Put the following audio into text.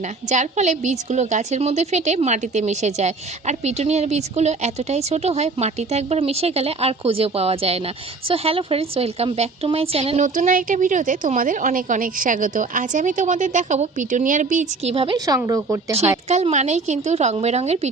না, যার ফলে বীজগুলো গাছের মধ্যে ফেটে মাটিতে মিশে যায়। আর পিটুনিয়ার বীজগুলো এতটাই ছোট হয়, মাটিতে একবার মিশে গেলে আর খুঁজেও পাওয়া যায় না। So hello friends, welcome back to my channel. নতুন আরেকটা ভিডিওতে তোমাদের অনেক অনেক স্বাগত। আজ আমি তোমাদের দেখাবো পিটুনিয়ার বীজ কিভাবে সংগ্রহ করতে হয়। শীতকাল মানেই কিন্তু রং বেরঙের।